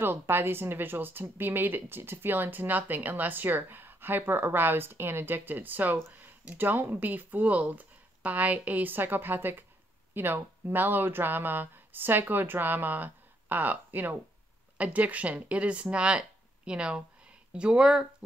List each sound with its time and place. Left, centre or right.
0.0 s speech: right; by 18.0 s centre